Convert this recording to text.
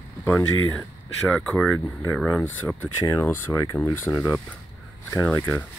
Bungee shock cord that runs up the channels so I can loosen it up. It's kind of like a